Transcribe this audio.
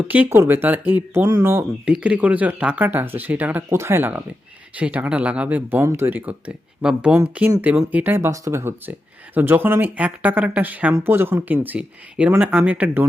কী করবে তার এই পণ্য বিক্রি করে যে টাকাটা আছে সেই টাকাটা কোথায় লাগাবে? সেই টাকাটা লাগাবে বম তৈরি করতে বা বম কিনতে, এবং এটাই বাস্তবে হচ্ছে। তো যখন আমি 1 টাকার একটা শ্যাম্পু যখন কিনছি, এর মানে আমি একটা